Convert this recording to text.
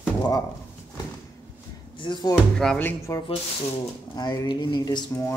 Wow, this is for traveling purpose, so I really need a small.